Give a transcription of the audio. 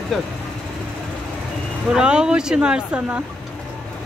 Bravo Çınar sana.